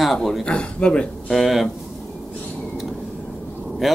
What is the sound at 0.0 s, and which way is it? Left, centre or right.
Speech, centre.